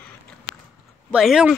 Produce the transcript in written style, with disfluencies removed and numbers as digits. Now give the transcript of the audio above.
But him.